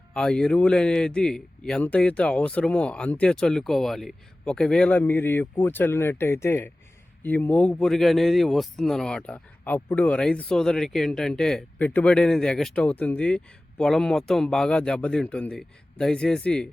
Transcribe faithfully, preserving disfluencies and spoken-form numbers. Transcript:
ఆ ఎరువులు అనేది ఎంతైతే అవసరమో అంతే చల్లుకోవాలి. ఒకవేళ మీరు ఎక్కువ చల్లినట్టయితే ఈ మోగు పురుగు అనేది వస్తుందన్నమాట. అప్పుడు రైతు సోదరుడికి ఏంటంటే పెట్టుబడి అనేది ఎగస్ట్ అవుతుంది, పొలం మొత్తం బాగా దెబ్బతింటుంది. దయచేసి.